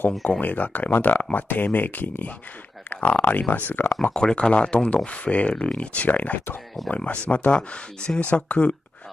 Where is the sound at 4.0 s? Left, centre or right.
Centre.